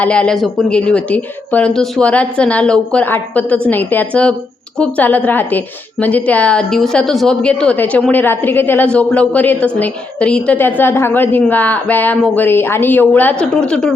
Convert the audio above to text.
आल्या आल्या झोपून गेली होती. परंतु स्वराजचं ना लवकर आटपतच नाही, त्याचं खूप चालत राहते. म्हणजे त्या दिवसा तो झोप घेतो, त्याच्यामुळे रात्री काही त्याला झोप लवकर येतच नाही. तर इथं त्याचा धांगडधिंगा, व्यायाम वगैरे आणि एवढा चुटूर चुटूर.